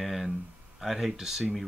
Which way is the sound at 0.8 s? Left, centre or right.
Centre.